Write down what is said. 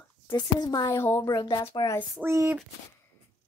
This is my whole room. That's where I sleep.